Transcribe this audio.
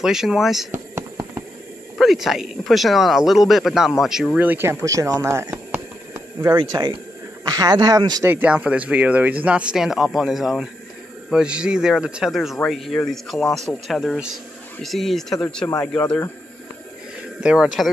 Inflation-wise, pretty tight. You can push it on a little bit, but not much. You really can't push it on that. Very tight. I had to have him staked down for this video, though. He does not stand up on his own. But you see there are the tethers right here, these colossal tethers. You see he's tethered to my gutter. There are tethers.